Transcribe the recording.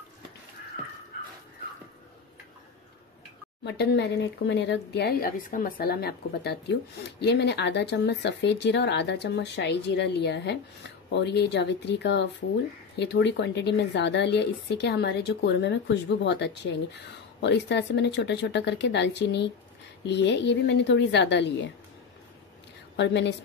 Mutton marinate को मैंने रख दिया है। अब इसका मसाला मैं आपको बताती हूँ। ये मैंने आधा चम्मच सफ़ेद जीरा और आधा चम्मच शाही जीरा लिया है और ये जावित्री का फूल, ये थोड़ी क्वांटिटी में ज़्यादा लिया, इससे क्या हमारे जो कोरमे में खुशबू बहुत अच्छी आएंगी। और इस तरह से मैंने छोटा छोटा करके दालचीनी लिए, ये भी मैंने थोड़ी ज़्यादा ली है। और मैंने इसमें